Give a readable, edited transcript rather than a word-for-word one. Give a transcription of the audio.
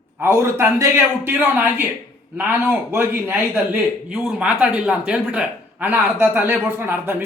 ಅವ್ರ ತಂದೆಗೆ ಹುಟ್ಟಿರೋನಾಗಿ ನಾನು ಹೋಗಿ ನ್ಯಾಯದಲ್ಲಿ ಇವ್ರು ಮಾತಾಡಿಲ್ಲ ಅಂತ ಹೇಳ್ಬಿಟ್ರೆ ಅಣ್ಣ, ಅರ್ಧ ತಲೆ ಬೋಡ್ಸ್ಕೊಂಡು ಅರ್ಧ.